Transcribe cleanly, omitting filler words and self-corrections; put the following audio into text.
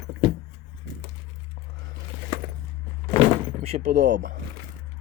Mi się podoba.